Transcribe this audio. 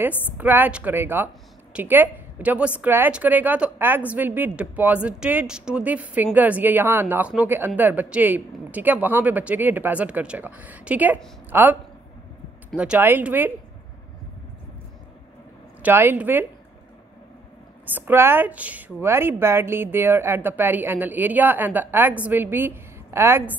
Scratch करेगा, ठीक है। जब वो स्क्रैच करेगा तो eggs will be deposited to the fingers, ये यहाँ नाखूनों के अंदर बच्चे, ठीक है, वहां पे बच्चे के ये डिपॉजिट कर जाएगा, ठीक है। अब the child will scratch very badly there at the perianal area and the eggs will be eggs।